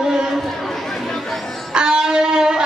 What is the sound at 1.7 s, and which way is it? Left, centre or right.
Music, centre.